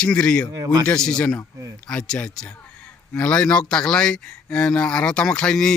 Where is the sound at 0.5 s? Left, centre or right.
Right.